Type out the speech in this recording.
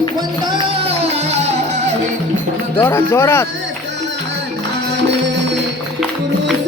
वंदावे. जोरात जोरात.